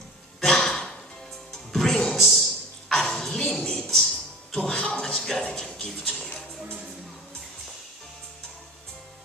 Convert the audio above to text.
That brings a limit to how much God can give to you.